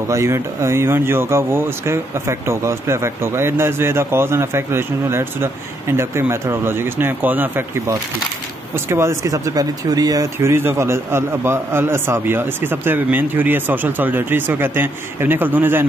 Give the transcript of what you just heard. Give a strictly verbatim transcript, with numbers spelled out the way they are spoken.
होगा, event event जो होगा वो उसके अफेक्ट होगा, उस पर अफेक्ट होगा। In this way the cause and effect relation leads to the inductive method of logic. इसने cause and effect की बात की। उसके बाद इसकी सबसे पहली थ्योरी है थ्योरीज ऑफ अल असाबिया। इसकी सबसे मेन थ्योरी है सोशल सॉलिडारिटी, इसको कहते हैं। इब्न खल्दून is.